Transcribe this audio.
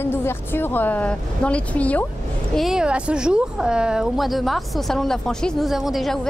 D'ouverture dans les tuyaux. Et à ce jour, au mois de mars, au Salon de la franchise, nous avons déjà ouvert.